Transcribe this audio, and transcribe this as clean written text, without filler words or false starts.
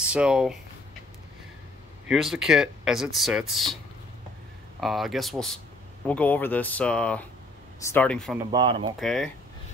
So here's the kit as it sits. I guess we'll go over this starting from the bottom, okay?